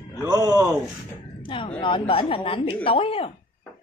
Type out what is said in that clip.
Vô. Ngồi anh bển hình ảnh bị tối không?